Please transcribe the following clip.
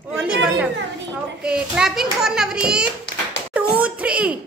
Only one. Okay, clapping for Navreet. 2 3.